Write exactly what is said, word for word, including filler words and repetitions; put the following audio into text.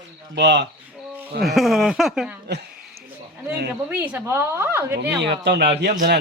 บ่ อันนี้ก็บ่มีซะบ่ บ่มีครับต้องดาวเทียมเท่านั้น